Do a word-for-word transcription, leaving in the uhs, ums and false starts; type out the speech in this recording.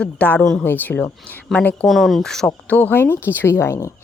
দারুণ হয়েছিল, মানে কোনো শক্তও হয়নি, কিছুই হয়নি।